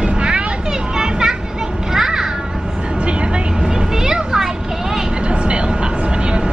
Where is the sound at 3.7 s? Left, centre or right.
Centre.